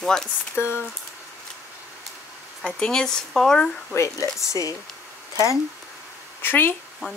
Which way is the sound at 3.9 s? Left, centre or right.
Left.